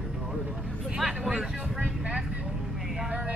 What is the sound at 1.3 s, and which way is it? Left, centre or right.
Vehicle, right.